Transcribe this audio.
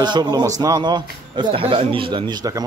شغل مصنعنا. افتح بقى النيش ده، النيش ده كمان.